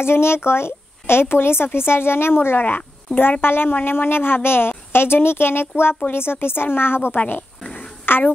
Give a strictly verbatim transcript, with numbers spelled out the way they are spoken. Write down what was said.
জনীয়ে কয়, এই পুলিচ অফিচাৰজনে মোৰ ল'ৰা। দ্বাৰপালে মনে মনে ভাবে, এইজনী কেনেকুৱা পুলিচ অফিচাৰ মা হ'ব পাৰে। আৰু।